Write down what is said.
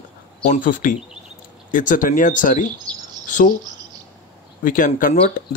150. It's a 10-yard saree, so we can convert